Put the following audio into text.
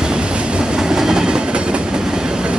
(no speech)